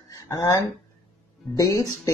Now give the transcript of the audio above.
And dates.